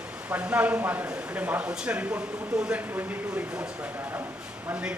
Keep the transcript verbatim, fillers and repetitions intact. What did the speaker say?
పద్నాలుగు మాత్రమే. అంటే మాకు వచ్చిన report two thousand twenty two reports ప్రకారం మన దగ్గర.